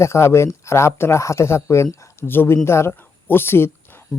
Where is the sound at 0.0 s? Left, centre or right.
Left.